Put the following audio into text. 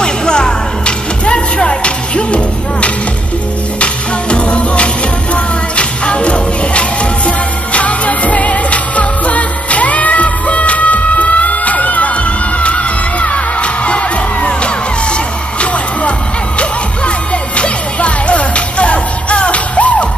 Ain't blind. That's right, you ain't blind. I know I'm on your mind. I know you have the time. I'm your friend, I'm fun, and I'm fun. Look at me, shit, you ain't blind. And you ain't blind, then say it right.